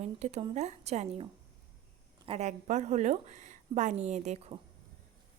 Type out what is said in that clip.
কমেন্টে তোমরা জানিও, আর একবার হলেও বানিয়ে দেখো।